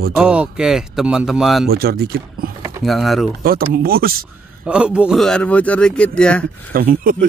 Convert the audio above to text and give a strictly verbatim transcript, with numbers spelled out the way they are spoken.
Bocor. Oke teman-teman. Bocor dikit. Nggak ngaruh. Oh tembus. Oh bukan bocor dikit ya. Tembus.